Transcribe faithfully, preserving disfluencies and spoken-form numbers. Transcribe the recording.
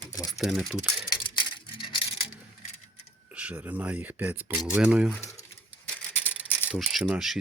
Пластини тут, ширина їх п'ять з половиною, товщина шість.